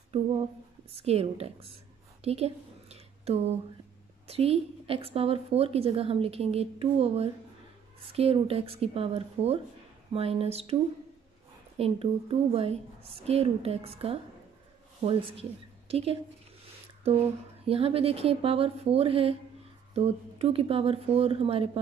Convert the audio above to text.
2 of square root x, ठीक है। तो 3x power 4 की जगह हम लिखेंगे 2 over square root x की power 4 minus 2 into 2 by square root x का होल स्क्वायर, ठीक है। तो यहाँ पे देखें पावर 4 है तो 2 की पावर 4 हमारे पास।